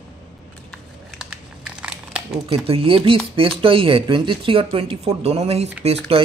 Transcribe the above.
Okay, तो ये भी स्पेस टॉय है, 23 और 24 दोनों में ही स्पेस टॉय।